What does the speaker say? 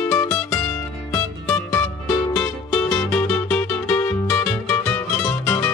(no speech)